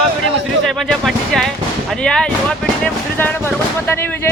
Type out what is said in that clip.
पिढी मुश्रीफ साहेबांच्या पाठीशी आहे आणि या युवा पिढीने मुश्रीफ साहेबांना भरघोस मताने विजय.